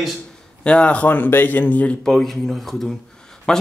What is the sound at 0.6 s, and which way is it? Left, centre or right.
A man's voice, centre.